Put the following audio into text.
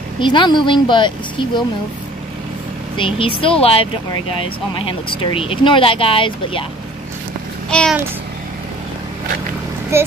He's not moving, but he will move. See, he's still alive. Don't worry, guys. Oh, my hand looks dirty. Ignore that, guys, but yeah. And this.